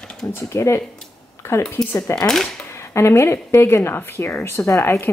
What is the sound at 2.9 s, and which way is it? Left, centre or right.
A woman's voice, left.